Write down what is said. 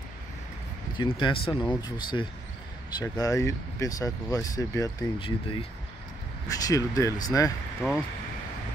Aqui não tem essa não de você chegar e pensar que vai ser bem atendido aí. O estilo deles, né? Então.